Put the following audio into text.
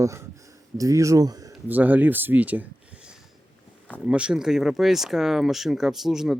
двіжу взагалі в світі. Машинка європейська, машинка обслужена.